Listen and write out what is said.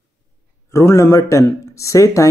Rule number 10, say thank.